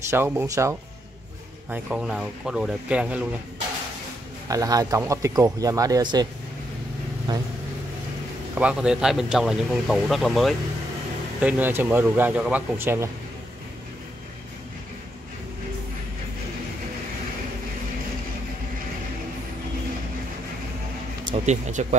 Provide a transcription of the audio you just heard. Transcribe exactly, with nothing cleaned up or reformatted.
Sáu bốn sáu. Hai con nào có đồ đẹp keng hết luôn nha. Hay là hai cổng optical gia mã đê a xê. Đấy. Các bác có thể thấy bên trong là những con tụ rất là mới. Tên nữa sẽ mở rù gang cho các bác cùng xem nha. Đầu tiên anh sẽ quay.